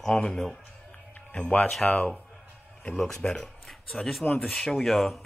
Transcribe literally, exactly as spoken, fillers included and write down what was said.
Almond milk and watch how it looks better. So I just wanted to show y'all.